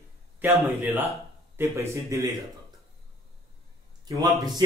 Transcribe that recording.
त्या महिलेला ते पैसे दिले जातात किंवा भिशी.